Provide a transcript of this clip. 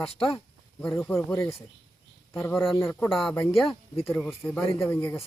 গাছটা ঘরের উপরে পড়ে গেছে। তারপরে আপনার কোড়া ভাঙ্গিয়া ভিতরে পড়ছে, বারিন্দা ভেঙে গেছে।